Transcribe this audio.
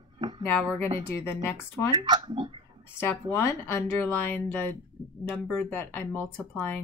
Now we're going to do the next one. Step one, underline the number that I'm multiplying.